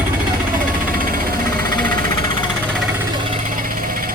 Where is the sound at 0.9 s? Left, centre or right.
Right.